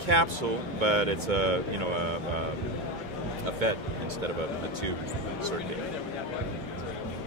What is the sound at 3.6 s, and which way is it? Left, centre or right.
Speech, right.